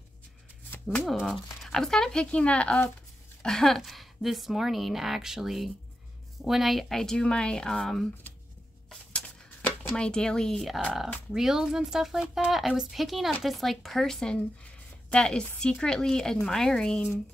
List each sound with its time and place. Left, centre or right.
1.2 s speech: centre
2.3 s speech: left
3.4 s a woman's voice: centre
9.1 s a sound: left
11.3 s a woman's voice: centre
14.6 s a sound: centre
15.7 s speech: centre